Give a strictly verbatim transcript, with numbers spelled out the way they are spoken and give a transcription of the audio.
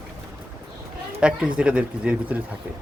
এক কেজি থেকে দেড় কেজি এর ভিতরে থাকে।